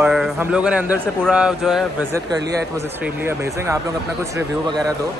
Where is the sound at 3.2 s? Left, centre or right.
Centre.